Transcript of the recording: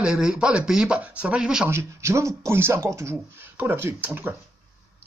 les pays, pas. Ça va, je vais changer. Je vais vous coincer encore toujours. Comme d'habitude, en tout cas.